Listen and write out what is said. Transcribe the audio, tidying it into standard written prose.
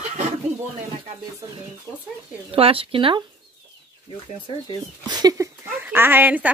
Com boné na cabeça mesmo, com certeza. Tu acha que não? Eu tenho certeza. A Rayane está